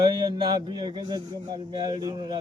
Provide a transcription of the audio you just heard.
ના પીએ કદાચ કે મારી મેલડીનું.